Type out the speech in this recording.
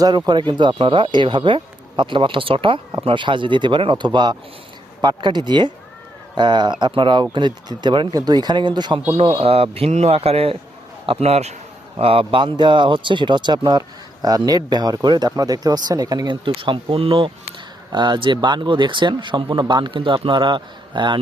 যার উপরে কিন্তু আপনারা এভাবে পাতলা পাতলা চটা আপনারা সাজিয়ে দিতে পারেন, অথবা পাটকাঠি দিয়ে আপনারাও কিন্তু দিতে পারেন। কিন্তু এখানে কিন্তু সম্পূর্ণ ভিন্ন আকারে আপনার বান দেওয়া হচ্ছে, সেটা হচ্ছে আপনার নেট ব্যবহার করে। আপনারা দেখতে পাচ্ছেন এখানে কিন্তু সম্পূর্ণ যে বানগুলো দেখছেন, সম্পূর্ণ বান কিন্তু আপনারা।